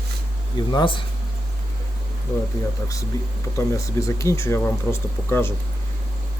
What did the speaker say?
І в нас, давайте я так собі, потім я собі закінчу, я вам просто покажу.